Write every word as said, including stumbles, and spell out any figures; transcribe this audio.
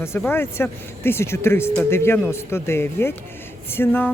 Називається тисяча триста дев'яносто дев'ять ціна.